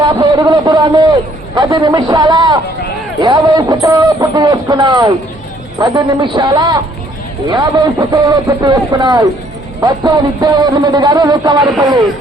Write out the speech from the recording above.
50 అడుగుల దూరాన్ని 10 నిమిషాల 50 సెకండ్లలో పూర్తి చేసుకున్నాయి. 10 నిమిషాల 50 సెకండ్లలో పూర్తి చేసుకున్నాయి. బొత్స విద్యావర్ధన్ రెడ్డి గారు, లూకవారిపల్లి.